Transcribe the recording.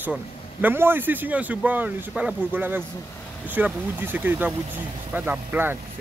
Mais moi ici, si je suis bon, je ne suis pas là pour rigoler avec vous. Je suis là pour vous dire ce que je dois vous dire. Ce n'est pas de la blague.